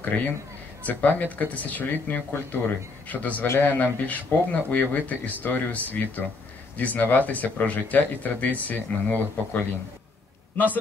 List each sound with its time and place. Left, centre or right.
0.1 s speech: centre